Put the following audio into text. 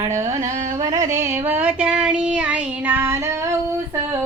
नवर देव त्याणी आईनाल.